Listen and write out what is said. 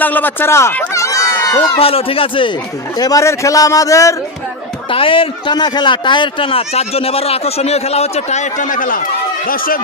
লাগলো বাচ্চারা? খুব ভালো, ঠিক আছে। এবারের খেলা আমাদের টায়ার টানা খেলা, টায়ার টানা চারজন। এবারের আকর্ষণীয় খেলা হচ্ছে টায়ার টানা খেলা। দর্শক।